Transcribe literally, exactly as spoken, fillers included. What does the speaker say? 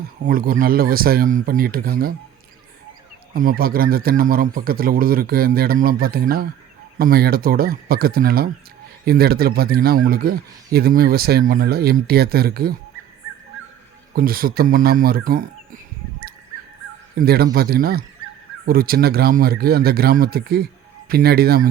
உங்களுக்கு ஒரு நல்ல விவசாயம் பண்ணிகிட்டு இருக்காங்க. நம்ம பார்க்குற அந்த தென்னை மரம் பக்கத்தில் உழுதுருக்கு இந்த இடம்லாம் பார்த்திங்கன்னா நம்ம இடத்தோட பக்கத்து நிலம். இந்த இடத்துல பார்த்திங்கன்னா உங்களுக்கு எதுவுமே விவசாயம் பண்ணலை, எம்டியாக தான் இருக்குது. கொஞ்சம் சுத்தம் பண்ணாமல் இருக்கும். இந்த இடம் பார்த்திங்கன்னா ஒரு சின்ன கிராமம் இருக்குது. அந்த கிராமத்துக்கு பின்னாடி தான்.